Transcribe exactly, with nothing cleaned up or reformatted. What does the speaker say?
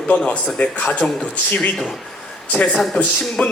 떠나왔어. 내 가정도 지위도 재산도 신분.